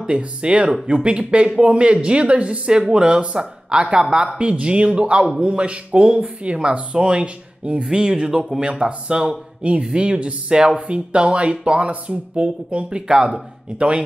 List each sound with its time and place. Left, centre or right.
0.0 s speech: right
7.8 s speech: centre